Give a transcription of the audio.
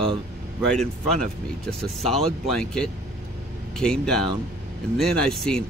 Right in front of me, just a solid blanket came down, and then I seen